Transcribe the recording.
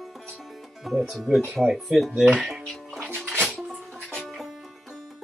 That's a good tight fit there.